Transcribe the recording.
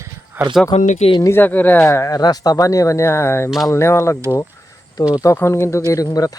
আর যখন নাকি নিজা করে রাস্তা বানিয়ে বানিয়ে মাল নেওয়া লাগবো, তো তখন কিন্তু এরকম করে।